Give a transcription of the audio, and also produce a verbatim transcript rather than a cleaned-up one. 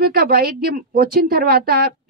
వైద్యం వచ్చిన తర్వాత.